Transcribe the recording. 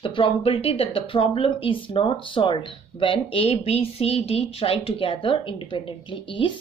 The probability that the problem is not solved when A, B, C, D try together independently is